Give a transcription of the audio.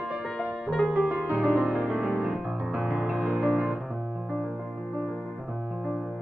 (no speech)